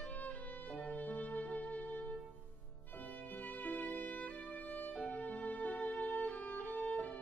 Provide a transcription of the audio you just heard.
(no speech)